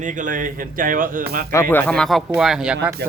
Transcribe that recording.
นี่ก็เลยเห็นใจว่าเออมาไกล ก็เผื่อเข้ามาครอบครัวอยากพัก